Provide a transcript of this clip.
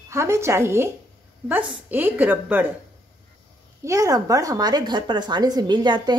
हमें चाहिए बस एक रबड़। यह रबड़ हमारे घर पर आसानी से मिल जाते